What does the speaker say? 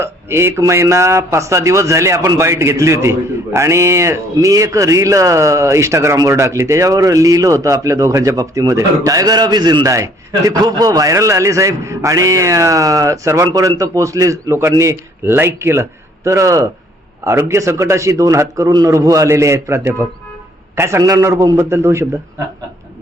एक महिना 5-6 दिवस झाले आपण बाईट घेतली होती आणि मी एक रील इंस्टाग्रामवर टाकली, त्याच्यावर लिहिलं होतं आपल्या दोघांच्या बाबतीमध्ये, "टायगर अभी जिंदा है." ते खूप व्हायरल झाली साहेब आणि सर्वांपर्यंत पोहोचले, लोकांनी लाईक केलं. तर आरोग्य संकटाशी दोन हात करून नरभू आलेले आहेत प्राध्यापक. काय सांगणार नरभूबद्दल दोन शब्द?